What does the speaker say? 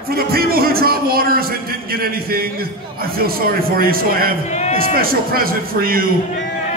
For the people who dropped waters and didn't get anything, I feel sorry for you, so I have a special present for you.